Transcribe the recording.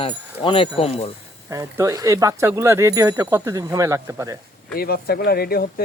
অনেক কম্বল। হ্যাঁ, তো এই বাচ্চাগুলো রেডি হইতে কতদিন সময় লাগতে পারে? এই বাচ্চাগুলো রেডি হতে।